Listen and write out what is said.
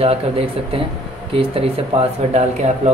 जाकर देख सकते हैं कि इस तरीके से पासवर्ड डाल के ऐप लॉक।